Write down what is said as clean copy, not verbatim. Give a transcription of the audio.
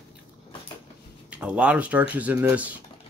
A lot of starches in this.